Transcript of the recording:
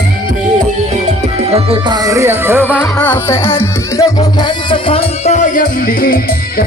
มี แล้วกูต่างเรียกเธอว่าแฟนเธอควงแขนสักครั้งก็ยังดีจะ